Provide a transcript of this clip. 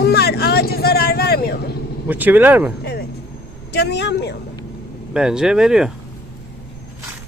Bunlar ağaca zarar vermiyor mu? Bu çiviler mi? Evet. Canı yanmıyor mu? Bence veriyor.